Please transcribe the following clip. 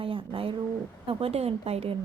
อยากได้รูป เราก็เดินไปเดิน